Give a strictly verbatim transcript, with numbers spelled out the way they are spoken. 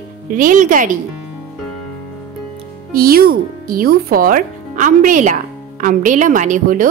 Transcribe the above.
রেলগাড়ি। U, U for umbrella. Umbrella মানে হলো।